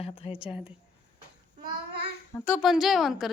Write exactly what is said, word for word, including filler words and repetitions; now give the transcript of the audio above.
आता ह्याच्या आधी. तू पण जेवण कर.